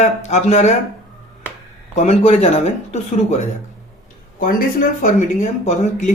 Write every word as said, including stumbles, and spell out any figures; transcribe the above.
আপনারা কমেন্ট করে জানাবেন। তো শুরু করা যাক। কন্ডিশনাল ফরম্যাটিংয়ে আমি প্রথমে ক্লিক।